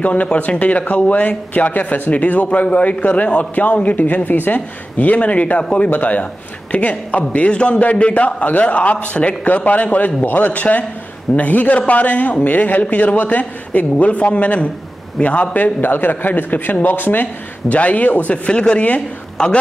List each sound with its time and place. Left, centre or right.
0.0 s a man's voice: left
17.6 s a man's voice: left